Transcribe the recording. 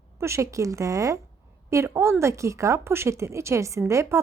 Bu şekilde bir 10 dakika poşetin içerisinde.